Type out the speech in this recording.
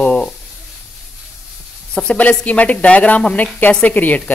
सबसे पहले schematic diagram हमने कैसे क्रिएट